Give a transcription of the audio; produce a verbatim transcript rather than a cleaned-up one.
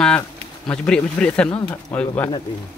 Ma jbri ma jbri sen ma ba.